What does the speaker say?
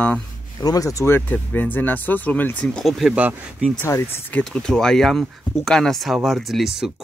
რომელსაც უერთებ ბენზინასოსს, რომელიც იმყოფება, ვინც არ იცის, გეტყვით, რომ აი ამ უკანა სავარძლის.